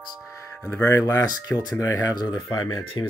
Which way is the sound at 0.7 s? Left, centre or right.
Left.